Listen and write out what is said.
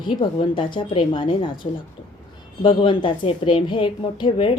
ही भगवंताच्या प्रेमाने नाचू लागतो. भगवंताचे प्रेम हे एक मोठे वेड.